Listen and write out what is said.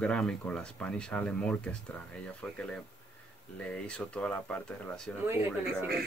Grammy con la Spanish Harlem Orchestra. Ella fue que le hizo toda la parte de relaciones Muy públicas. Reconocida.